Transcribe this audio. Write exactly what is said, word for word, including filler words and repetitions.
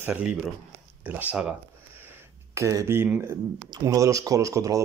Tercer libro de la saga, que Vin, uno de los colos controlado.